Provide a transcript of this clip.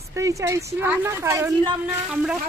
আসতেই চাইছিলাম না, কারণ আমরা।